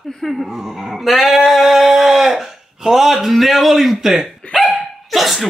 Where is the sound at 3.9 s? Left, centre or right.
Centre.